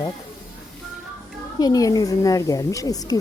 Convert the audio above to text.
Yeni yeni ürünler gelmiş. Eski.